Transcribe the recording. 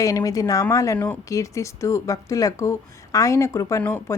8 నామాలను కీర్తిస్తూ భక్తులకు ఆయన కృపను.